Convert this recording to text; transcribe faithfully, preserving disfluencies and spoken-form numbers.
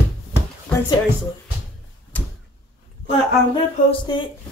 Like, seriously. But I'm gonna post it.